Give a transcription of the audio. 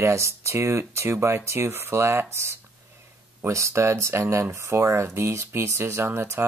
It has two 2x2 flats with studs and then four of these pieces on the top.